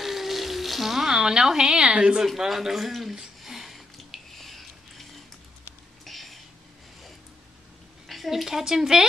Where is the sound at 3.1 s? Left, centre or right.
Centre.